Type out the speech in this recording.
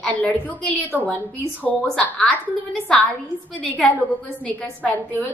And लड़कियों के लिए तो वन पीस हो। आजकल तो मैंने साड़ीज पे देखा है लोगों को स्नीकर्स पहनते हुए।